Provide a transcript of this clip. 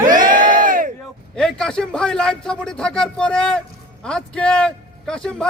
এই কাশিম ভাই লাইফ সাপোর্টে থাকার পরে আজকে কাশিম ভাই।